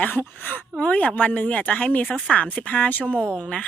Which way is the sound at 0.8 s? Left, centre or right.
Left.